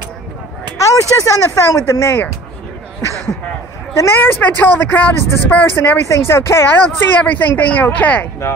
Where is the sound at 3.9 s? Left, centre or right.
Left.